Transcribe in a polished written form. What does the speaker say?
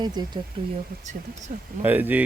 এই যে এটা একটু ইয়ে হচ্ছে, দেখছো? এই যে।